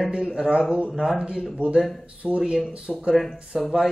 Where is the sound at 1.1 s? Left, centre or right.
Centre.